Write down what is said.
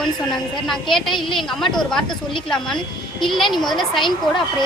சொன்னாங்க சார். நான் கேட்டேன், இல்லை எங்கள் அம்மாட்ட ஒரு வார்த்தை சொல்லிக்கலாமான்னு. இல்லை நீ முதல்ல சைன் போடு, அப்புறம்.